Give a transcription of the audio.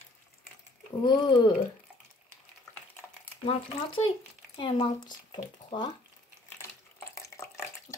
Ooh. Малце, малце, е, малце топло.